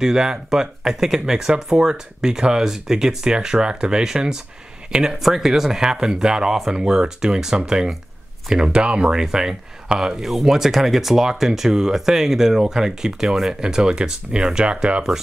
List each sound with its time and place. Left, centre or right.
0.0 s speech: centre